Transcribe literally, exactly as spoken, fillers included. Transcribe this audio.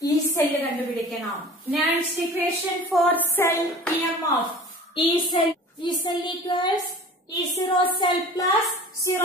E cell കണ്ടുപിടിക്കണം. Nernst equation for cell E M F. E cell E cell equals E zero cell plus zero.